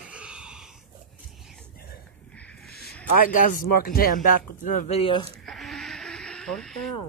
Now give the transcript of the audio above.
Alright guys, it's Mark and today I'm back with another video. Hold it down.